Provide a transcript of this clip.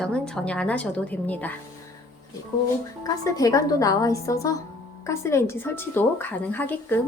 걱정은 전혀 안 하셔도 됩니다. 그리고 가스 배관도 나와 있어서 가스레인지 설치도 가능하게끔.